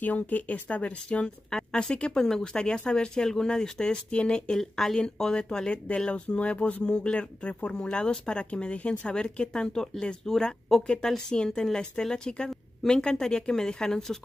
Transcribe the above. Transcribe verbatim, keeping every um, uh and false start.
Que esta versión. Así que pues me gustaría saber si alguna de ustedes tiene el Alien Eau de Toilette de los nuevos Mugler reformulados para que me dejen saber qué tanto les dura o qué tal sienten la estela, chicas. Me encantaría que me dejaran sus